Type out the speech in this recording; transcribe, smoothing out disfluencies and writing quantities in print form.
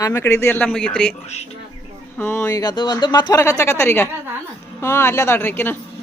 ಆಮೇಲೆ ಕಡೆ ಇದು ಎಲ್ಲ ಮುಗೀತ್ರಿ. ಹ್ಞೂ, ಈಗ ಅದು ಒಂದು ಮತ್ತೆ ಹೊರಗೆ ಹಚ್ಚಕತ್ತಾರ ಈಗ. ಹ್ಞೂ, ಅಲ್ಲೇ ಅದಾಳ್ರಿ ಆಕಿನ.